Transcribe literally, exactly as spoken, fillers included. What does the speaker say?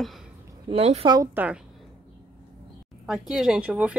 Não faltar. Aqui, gente, eu vou